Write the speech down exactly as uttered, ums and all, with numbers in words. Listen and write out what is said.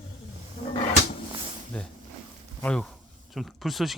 네. 아유, 좀 불쏘시개.